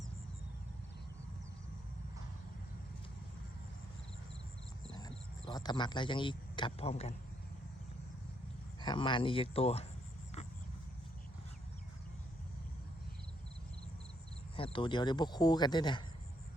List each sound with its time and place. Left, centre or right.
4.9 s a sound: centre
8.8 s speech: centre
14.5 s speech: centre